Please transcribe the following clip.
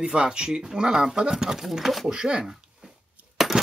Di farci una lampada appunto oscena.